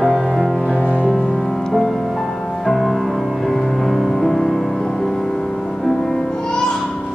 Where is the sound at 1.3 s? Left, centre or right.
Centre.